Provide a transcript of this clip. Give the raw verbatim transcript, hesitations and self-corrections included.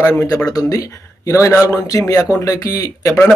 ప్రారంభించబడుతుంది. ఇరవై నాలుగు నుంచి మీ అకౌంట్లోకి ఎప్పుడైనా.